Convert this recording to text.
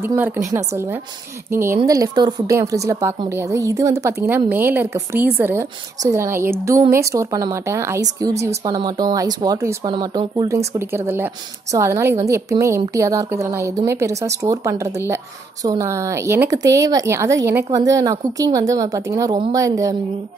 அதிகமாக இருக்குன்னே நான் சொல்லுவேன். நீங்கள் எந்த லெஃப்ட் ஓவர் ஃபுட்டும் என் ஃப்ரிட்ஜில் பார்க்க முடியாது. இது வந்து பார்த்தீங்கன்னா மேலே இருக்க ஃப்ரீசரு. ஸோ இதில் நான் எதுவுமே ஸ்டோர் பண்ண மாட்டேன். Ice cubes use பண்ண மாட்டோம், ice water use பண்ண மாட்டோம், கூல்ட்ரிங்க்ஸ் குடிக்கிறதில்ல. ஸோ அதனால் இது வந்து எப்பயுமே எம்டியாக தான் இருக்கும். இதில் நான் எதுவுமே பெருசாக ஸ்டோர் பண்ணுறதில்ல. ஸோ நான் எனக்கு தேவை, அதாவது எனக்கு வந்து நான் குக்கிங் வந்து பார்த்திங்கன்னா ரொம்ப இந்த